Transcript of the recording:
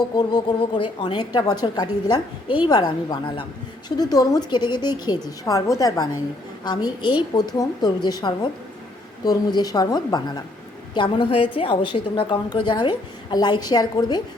করব করব করে অনেকটা বছর কাটিয়ে দিলাম। এইবার আমি বানালাম। শুধু তরমুজ কেটে কেটেই খেয়েছি, শরবত আর বানাইনি। আমি এই প্রথম তরমুজের শরবত বানালাম। কেমন হয়েছে অবশ্যই তোমরা কমেন্ট করে জানাবে আর লাইক শেয়ার করবে।